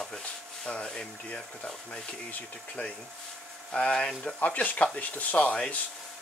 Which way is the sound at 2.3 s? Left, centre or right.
Left.